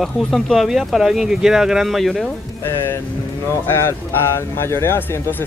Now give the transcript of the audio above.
¿Ajustan todavía para alguien que quiera gran mayoreo? No, al mayoreo a 160.